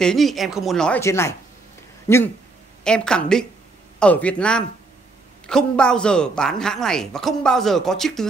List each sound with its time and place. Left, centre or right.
0.0 s a woman's voice: centre